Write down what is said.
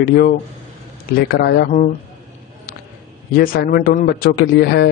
Video लेकर आया हूँ। ये असाइनमेंट उन बच्चों के लिए है।